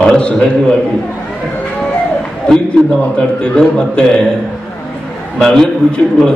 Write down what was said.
ಬಹಳ ಸಹಜವಾಗಿ ಪ್ರೀತಿಯಿಂದ ಮಾತಾಡ್ತೇವೆ. ಮತ್ತೆ ನಾವೇನು ರುಚಿ.